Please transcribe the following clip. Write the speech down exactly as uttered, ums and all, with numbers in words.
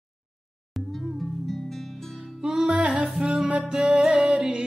महफिल में तेरी।